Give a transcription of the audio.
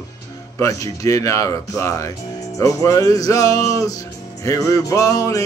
But you did not reply. The world is ours, here we born.